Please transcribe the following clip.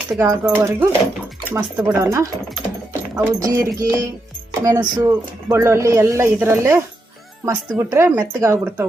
ಮೆತ್ತಗಾಗೋವರೆಗೂ ಮಸ್ತ್ ಬಿಡೋಣ. ಅವು ಜೀರಿಗೆ, ಮೆಣಸು, ಬೆಳ್ಳುಳ್ಳಿ ಎಲ್ಲ ಇದರಲ್ಲೇ ಮಸ್ತ್ ಬಿಟ್ಟರೆ ಮೆತ್ತಗಾಗ್ಬಿಡ್ತಾವೆ.